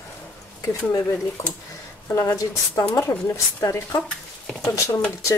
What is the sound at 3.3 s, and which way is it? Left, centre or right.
Speech, left.